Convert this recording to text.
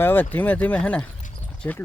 હવે ધીમે ધીમે હે ને જેટલું.